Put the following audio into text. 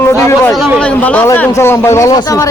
ভাই। ওয়ালাইকুম সালাম ভাই, ভালো আছি।